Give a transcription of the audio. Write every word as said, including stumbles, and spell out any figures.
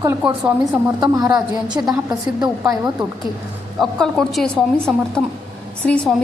अक्कलकोट स्वामी समर्थ महाराज यांचे दहा प्रसिद्ध उपाय व तोटके. अक्कलकोटचे स्वामी समर्थ श्री स्वामी.